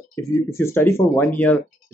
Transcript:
If you study for 1 year,